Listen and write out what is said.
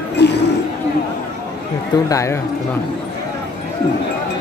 Tub dais no.